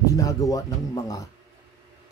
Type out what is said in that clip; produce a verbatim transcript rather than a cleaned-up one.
Ginagawa ng mga.